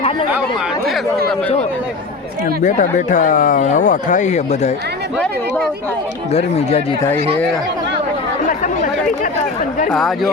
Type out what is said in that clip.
બેઠા બેઠા હવા ખાય છે બધા. ગરમી જાજી થાય છે. આ જો.